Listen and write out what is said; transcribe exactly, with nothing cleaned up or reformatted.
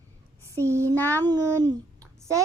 สีน้ำเงิน